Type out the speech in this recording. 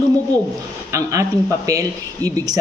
Lumubog ang ating papel, ibig